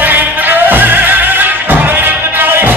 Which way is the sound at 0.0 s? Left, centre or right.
Right.